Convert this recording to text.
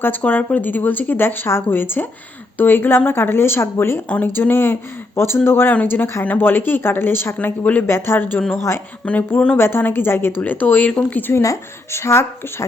কাজ করার পরে দিদি বলছে কি দেখ শাক হয়েছে। তো এগুলো আমরা কাঁঠালিয়া শাক বলি, অনেকজনে পছন্দ করে, অনেকজনে খায় না। বলে কি কাঁঠালিয়া শাক নাকি বলে ব্যথার জন্য হয়, মানে পুরনো ব্যথা নাকি জাগিয়ে তুলে। তো এরকম কিছুই নয়, শাক।